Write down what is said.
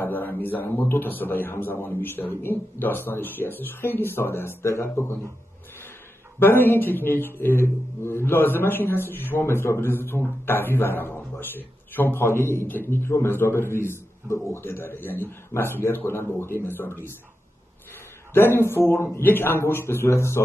دارن می‌زنن، ما دو تا صدای همزمان می‌شنویم. این داستانش چی هستش؟ خیلی ساده است، دقت بکنید. برای این تکنیک لازمش این هست که شما مضراب ریزتون قوی و روان باشه، چون پایه این تکنیک رو مضراب ریز به عهده داره، یعنی مسئولیت کلا به عهده مضراب ریزه. در این فرم یک انگشت به صورت.